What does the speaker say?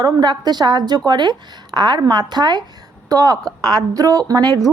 নরম রাখতে সাহায্য করে আর মাথায় ত্বক আর্দ্র মানে।